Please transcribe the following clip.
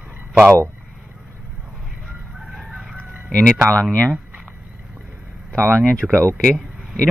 Wow. Ini talangnya. Talangnya juga oke. Ini.